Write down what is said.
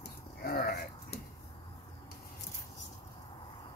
All right.